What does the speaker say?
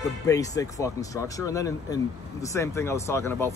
The basic fucking structure. And then in the same thing I was talking about.